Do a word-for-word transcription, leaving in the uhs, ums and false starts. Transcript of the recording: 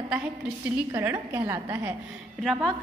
है, क्रिस्टलीकरण कहलाता है। रवा।